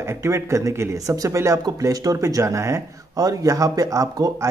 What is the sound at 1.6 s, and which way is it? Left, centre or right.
Speech, right.